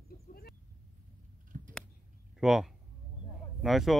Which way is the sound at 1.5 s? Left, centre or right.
Right.